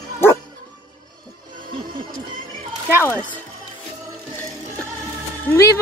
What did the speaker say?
Dallas. Leave.